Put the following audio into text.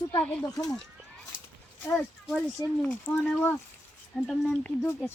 છૂટા કરી દો ખમો. એ પોલીસ એમનું ફોન આવ્યો અને તમને એમ કીધું કે.